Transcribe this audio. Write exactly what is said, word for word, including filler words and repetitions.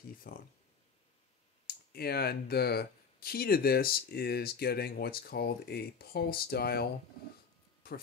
P phone. And the key to this is getting what's called a pulse dial.